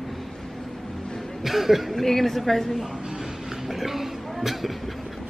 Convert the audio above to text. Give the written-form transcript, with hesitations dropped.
You're gonna surprise me?